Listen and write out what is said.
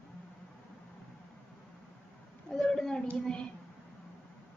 അതെവിടെ നിന്ന് അടിക്കുന്നേ?